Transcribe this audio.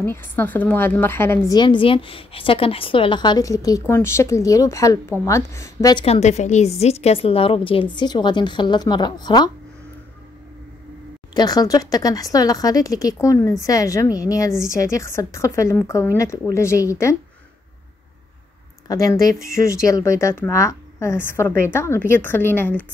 يعني خصنا نخدموا هذه المرحلة مزيان مزيان حتى كنحصلوا على خليط اللي كيكون الشكل ديالو بحال ال pommade. بعد كنضيف عليه الزيت، كاس لاروب ديال الزيت، وغادي نخلط مرة أخرى. كنخلطو حتى كنحصلوا على خليط اللي كيكون منسجم، يعني هاد الزيت هذه خصها تدخل في المكونات الأولى جيدا. غادي نضيف جوج ديال البيضات مع صفر بيضة، البيض خليناه.